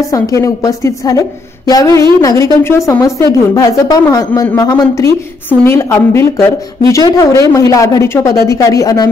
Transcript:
संख्येने उपस्थित झाले. यावेळी नागरिकांच्या समस्या घेऊन भाजपा महामंत्री सुनील आंबिलकर, विजय ठवरे, महिला आघाडीच्या पदाधिकारी.